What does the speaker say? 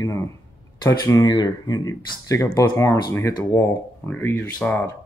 Touching either, you stick up both arms and hit the wall on either side.